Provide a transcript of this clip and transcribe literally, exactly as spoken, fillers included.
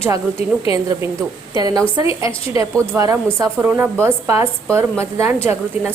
જાગૃતિનું કેન્દ્રબિંદુ. ત્યારે Navsari ST depot દ્વારા મુસાફરોના બસ પાસ પર મતદાન જાગૃતિના.